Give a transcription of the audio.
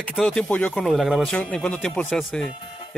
Quitado tiempo yo con lo de la grabación. ¿En cuánto tiempo se hace?